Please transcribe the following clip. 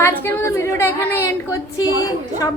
আজকের মতো ভিডিওটা এখানে এন্ড করছি। সব।